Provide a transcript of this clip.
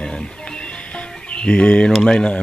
Yan. Iinuman na.